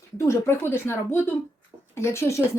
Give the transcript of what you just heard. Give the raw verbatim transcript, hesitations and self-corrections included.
Дуже приходиш на роботу, якщо щось.